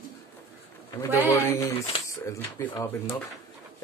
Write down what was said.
I mean, the warning is a little bit up and down.